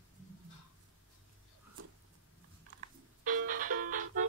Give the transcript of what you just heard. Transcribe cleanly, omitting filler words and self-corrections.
(no speech)